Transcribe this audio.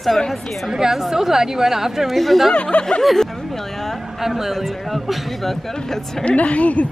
So it has some. Okay, I'm so glad you went after me for that one. I'm Amelia. I'm Lily. Oh. We both go to Pitzer. Nice.